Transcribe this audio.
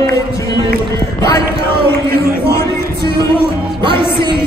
I know you wanted to. I see.